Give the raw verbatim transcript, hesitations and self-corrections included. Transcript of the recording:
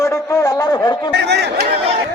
ಹೊಡಿತು ಎಲ್ಲರೂ ಹೆಡ್ಕಿ.